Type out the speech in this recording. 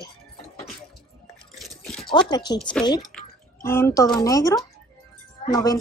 Otra Kate Spade en todo negro, 90.